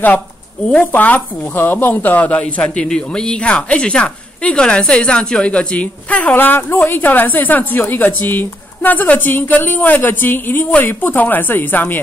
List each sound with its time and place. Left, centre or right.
0.7 s speech: centre